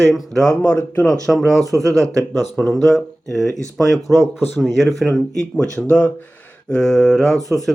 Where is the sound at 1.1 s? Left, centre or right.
Centre.